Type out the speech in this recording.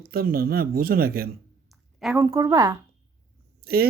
করতাম না, না বুঝো না কেন? এখন করবা? এ।